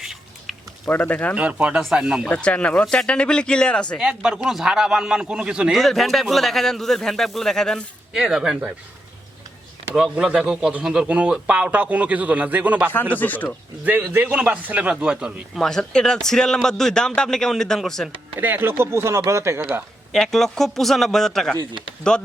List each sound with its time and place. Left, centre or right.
0.0 s a sound: centre
0.9 s speech: left
1.4 s speech: centre
2.3 s speech: centre
3.9 s speech: centre
5.7 s speech: centre
8.1 s speech: centre
9.9 s speech: centre
13.1 s speech: left
13.8 s speech: right
15.5 s speech: centre
18.3 s speech: right
20.1 s speech: centre
21.6 s a man's voice: right